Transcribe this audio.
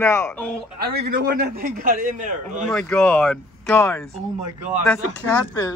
Out. Oh, I don't even know when that thing got in there. Oh my god. Guys. Oh my god. That's a catfish.